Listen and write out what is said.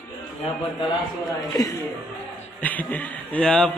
यहाँ पर क्लास हो रहा है, यहाँ।